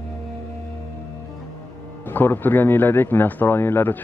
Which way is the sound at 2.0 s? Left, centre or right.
Left.